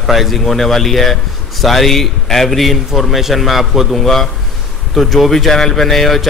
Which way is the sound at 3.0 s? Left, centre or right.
Centre.